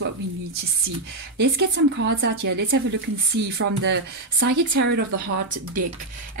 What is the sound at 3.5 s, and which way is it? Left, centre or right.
Speech, right.